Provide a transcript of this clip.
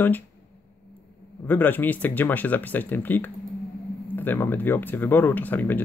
Wybrać miejsce, gdzie ma się zapisać ten plik. Tutaj mamy dwie opcje wyboru, czasami będzie.